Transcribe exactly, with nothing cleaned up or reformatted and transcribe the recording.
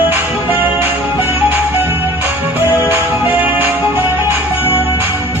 (no speech)